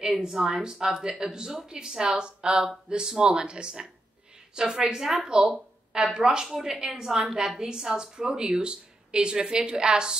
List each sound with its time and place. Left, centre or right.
0.3 s a woman's voice: centre